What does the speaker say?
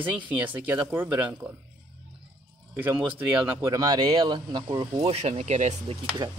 Mas enfim, essa aqui é da cor branca, ó. Eu já mostrei ela na cor amarela, na cor roxa, né, que era essa daqui que eu já